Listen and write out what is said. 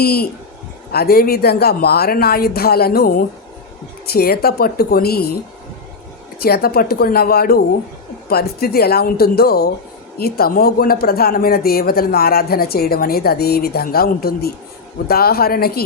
అదేవిధంగా మారణాయుధాలను చేత పట్టుకున్నవాడు పరిస్థితి ఎలా ఉంటుందో ఈ తమోగుణ ప్రధానమైన దేవతలను ఆరాధన చేయడం అనేది అదే విధంగా ఉంటుంది. ఉదాహరణకి.